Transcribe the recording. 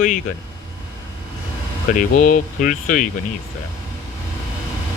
수의근 그리고 불수의근이 있어요.